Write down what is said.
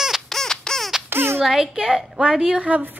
Do you like it? Why do you have